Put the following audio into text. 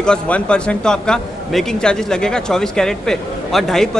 Because 1% तो आपका making charges लगेगा 24 कैरेट पे और 2.5।